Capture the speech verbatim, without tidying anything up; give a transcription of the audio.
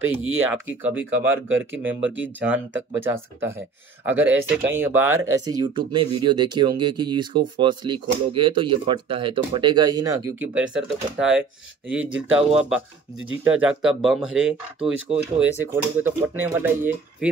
पे ये आपकी कभी कभार घर के मेंबर की जान तक बचा सकता है। अगर ऐसे कई बार ऐसे यूट्यूब में वीडियो देखे होंगे कि इसको फर्स्टली खोलोगे तो ये फटता है, तो फटेगा ही ना, क्योंकि प्रेशर तो करता है, ये जिलता हुआ जीता जागता बम है, तो इसको तो ऐसे खोलोगे तो फटने वाला ही है। फिर।